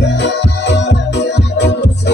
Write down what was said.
(no speech)